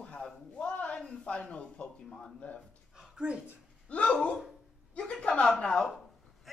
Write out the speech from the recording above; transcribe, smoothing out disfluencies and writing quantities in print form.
Have one final Pokemon left. Great. Lou, you can come out now.